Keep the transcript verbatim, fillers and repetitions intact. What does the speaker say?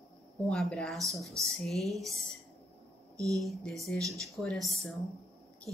Um abraço a vocês e desejo de coração que